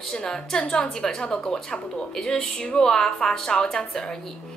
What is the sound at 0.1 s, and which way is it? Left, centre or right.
A woman's voice, centre.